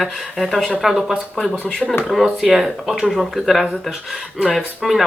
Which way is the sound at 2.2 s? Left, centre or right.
Centre.